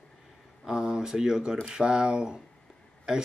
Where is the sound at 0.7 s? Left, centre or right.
Centre.